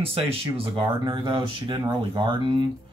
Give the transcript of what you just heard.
Say she was a gardener, though. She didn't really garden.